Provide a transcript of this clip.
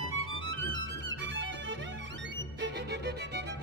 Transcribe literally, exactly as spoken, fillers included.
(no speech)